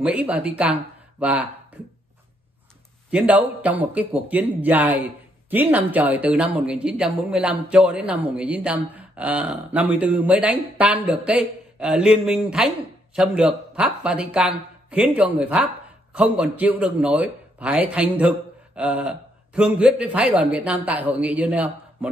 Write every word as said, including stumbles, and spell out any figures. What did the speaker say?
Mỹ Vatican và chiến đấu trong một cái cuộc chiến dài chín năm trời, từ năm một nghìn chín trăm bốn mươi lăm cho đến năm một nghìn chín trăm năm mươi tư mới đánh tan được cái uh, liên minh thánh xâm lược Pháp Vatican, khiến cho người Pháp không còn chịu được nổi, phải thành thực uh, thương thuyết với phái đoàn Việt Nam tại hội nghị Geneva.